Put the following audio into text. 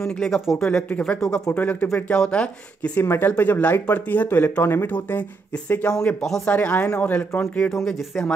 निकलेगा, photo electric effect होगा। Photo electric effect क्या होता है, किसी मेटल पे जब लाइट पड़ती है तो इलेक्ट्रॉन एमिट होते हैं, इससे क्या होंगे, बहुत सारे आयन और इलेक्ट्रॉन क्रिएट होंगे, जिससे हमारे।